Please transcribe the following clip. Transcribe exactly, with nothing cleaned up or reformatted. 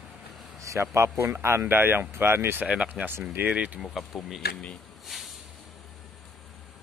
Siapapun Anda yang berani seenaknya sendiri di muka bumi ini.